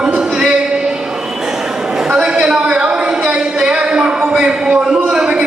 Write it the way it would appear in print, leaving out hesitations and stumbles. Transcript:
ಹೊಂದುತ್ತಿದೆ, ಅದಕ್ಕೆ ನಾವು ಯಾವ ರೀತಿಯಾಗಿ ತಯಾರಿ ಮಾಡ್ಕೋಬೇಕು ಅನ್ನುವುದರ ಬಗ್ಗೆ.